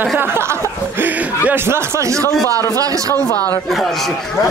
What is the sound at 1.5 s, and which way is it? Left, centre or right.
Speech, right.